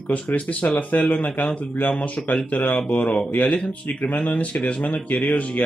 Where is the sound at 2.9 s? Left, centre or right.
Left.